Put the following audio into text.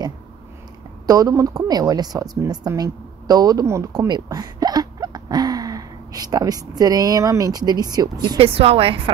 Todo mundo comeu, olha só, as meninas também, todo mundo comeu. Estava extremamente delicioso. E pessoal, air